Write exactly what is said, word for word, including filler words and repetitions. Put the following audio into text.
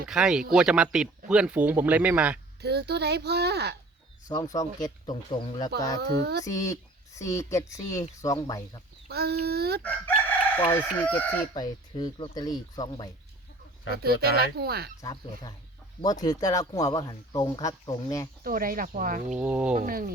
ไข้กลัวจะมาติดเพื่อนฝูงผมเลยไม่มา ถือตัวใดพ่อ สองสองเจ็ดตรงๆ แล้วก็ถือสี่สี่เจ็ดสี่สองใบครับ เปิด ปล่อยสี่เจ็ดสี่ไปถือลอตเตอรี่อีกสองใบ สาม ถือแต่ ตัวท้าย ลักหัว สามตัวท้ายบ่ถือแต่ละหัวว่าหันตรงคักตรงแน่ ตัวใดล่ะพ่อ โอ้ หนึ่ง.